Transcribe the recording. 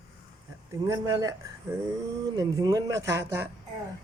ถุงเงินมาแล้วเออนั่นถุงเงินมาทาตา เออ